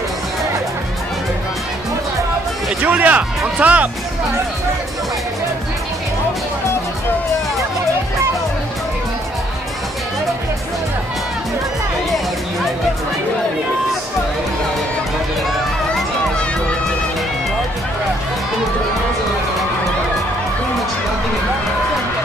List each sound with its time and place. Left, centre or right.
2.8 s speech: centre